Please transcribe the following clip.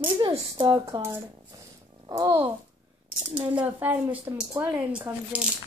Maybe a star card. Oh, and then the fan Mr. McQuillan comes in.